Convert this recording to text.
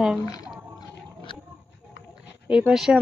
এই পাশে।